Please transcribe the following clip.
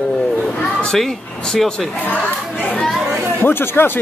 Sí, sí o sí. Muchas gracias.